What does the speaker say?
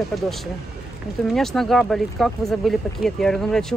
Подошве. Говорит, у меня ж нога болит, как вы забыли пакет? Я говорю, ну, блядь, что